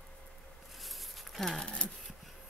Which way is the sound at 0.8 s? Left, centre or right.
Centre.